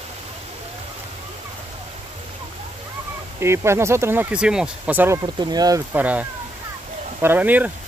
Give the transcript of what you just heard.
Y pues nosotros no quisimos pasar la oportunidad para venir.